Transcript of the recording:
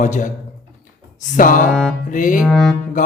যাক। সা রে গা।